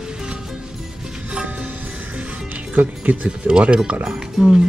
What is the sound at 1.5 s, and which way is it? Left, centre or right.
Music, right.